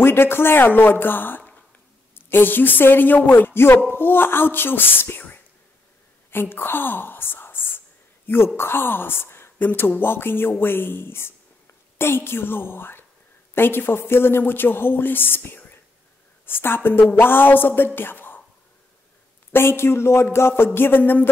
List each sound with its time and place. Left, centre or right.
0.0 s a woman's voice: left
19.5 s a woman's voice: left